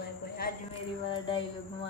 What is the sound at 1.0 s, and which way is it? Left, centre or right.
Speech, centre.